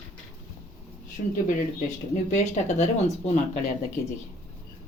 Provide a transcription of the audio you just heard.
ಶುಂಠಿ ಬೆಳ್ಳುಳ್ಳಿ ಪೇಸ್ಟು. ನೀವು ಪೇಸ್ಟ್ ಹಾಕಿದ್ರೆ ಒಂದು ಸ್ಪೂನ್ ಹಾಕ್ಕೊಳ್ಳಿ ಅರ್ಧ ಕೆಜಿಗೆ.